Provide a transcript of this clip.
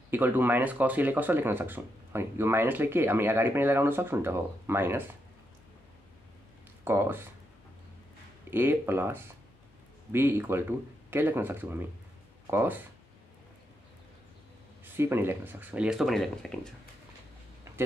Equal to minus cos एले कसरी लेख्न सक्छौँ? अनि यो माइनसले के हामी अगाडि पनि लगाउन सक्छौँ नि त, हो। Minus cos A plus B equal to के लेख्न सक्छौँ हामी? कस सी पनि लेख्न सक्छौँ। यसले यस्तो पनि लेख्न सकिन्छ।